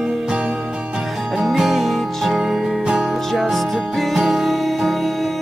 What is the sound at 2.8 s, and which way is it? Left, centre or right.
Music, right.